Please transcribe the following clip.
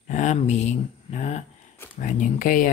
Đó, miệng đó, và những cái.